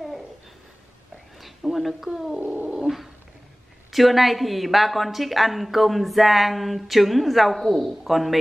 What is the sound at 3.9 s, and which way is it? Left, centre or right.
A woman's voice, centre.